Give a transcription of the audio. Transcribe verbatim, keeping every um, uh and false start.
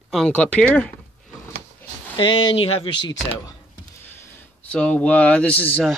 Unclip here, and you have your seats out. So uh, this is uh,